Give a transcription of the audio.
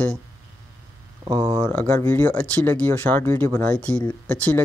और अगर वीडियो अच्छी लगी और शॉर्ट वीडियो बनाई थी अच्छी लगी।